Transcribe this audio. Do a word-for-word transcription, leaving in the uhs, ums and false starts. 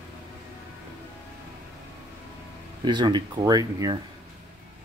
These are gonna be great in here.